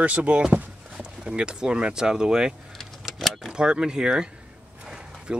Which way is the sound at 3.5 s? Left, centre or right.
Centre.